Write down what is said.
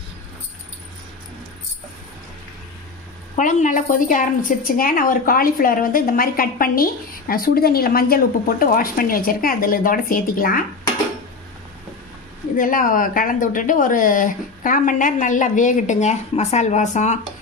குழம்பு நல்லா கொதிக்க ஆரம்பிச்சிருச்சுங்க. நான் ஒரு காலிஃப்ளவர் வந்து இந்த மாதிரி கட் பண்ணி சுடுதண்ணியில் மஞ்சள் உப்பு போட்டு வாஷ் பண்ணி வச்சுருக்கேன். அதில் இதோட சேர்த்திக்கலாம். இதெல்லாம் கலந்து விட்டுட்டு ஒரு 1/4 மணி நேரம் நல்லா வேகட்டுங்க. மசால் வாசம்.